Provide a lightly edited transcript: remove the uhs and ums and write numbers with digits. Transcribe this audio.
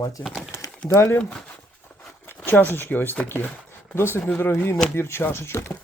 Далі чашечки ось такі. Досить недорогий набір чашечок.